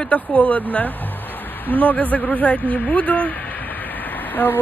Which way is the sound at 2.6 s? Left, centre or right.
Left.